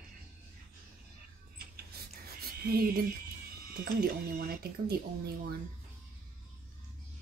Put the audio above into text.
You didn't I think I'm the only one. I think I'm the only one.